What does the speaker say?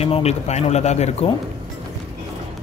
உங்களுக்கு பயனுள்ளதாக இருக்கும்.